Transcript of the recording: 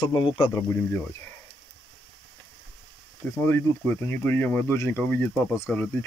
С одного кадра будем делать. Ты смотри, дудку эту не кури, моя доченька увидит, папа скажет, ты.